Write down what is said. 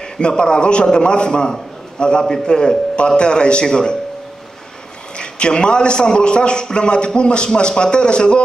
Με παραδώσατε μάθημα, αγαπητέ πατέρα Ισίδωρε. Και μάλιστα μπροστά στους πνευματικούς μας πατέρες εδώ.